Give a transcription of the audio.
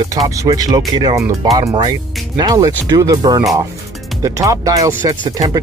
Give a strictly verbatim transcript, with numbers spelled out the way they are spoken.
The top switch located on the bottom right. Now let's do the burn off. The top dial sets the temperature.